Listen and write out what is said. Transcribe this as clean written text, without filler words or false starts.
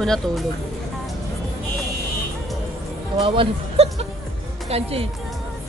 Natulog. Kawawa na. Kanchi.